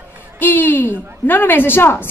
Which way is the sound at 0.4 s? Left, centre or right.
Left.